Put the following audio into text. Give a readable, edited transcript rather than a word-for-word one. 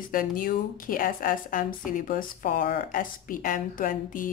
The new KSSM syllabus for SPM 20.